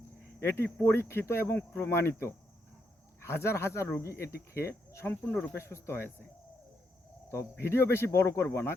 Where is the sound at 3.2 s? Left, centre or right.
Left.